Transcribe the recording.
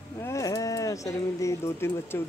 Sir में दो तीन बच्चे।